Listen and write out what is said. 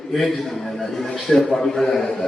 Age ನಮಗೆ ಈ next year 45 ಆಗುತ್ತೆ.